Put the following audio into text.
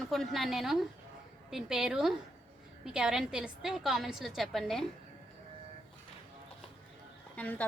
అనుకుంటున్నాను నేను. దీని పేరు మీకు ఎవరైనా తెలిస్తే కామెంట్స్లో చెప్పండి. ఎంత.